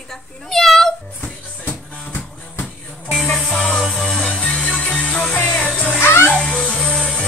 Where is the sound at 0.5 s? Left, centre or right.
Centre.